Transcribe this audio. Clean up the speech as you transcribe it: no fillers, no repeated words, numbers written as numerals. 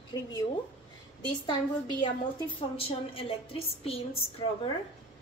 Review. This time will be a multifunction electric spin scrubber.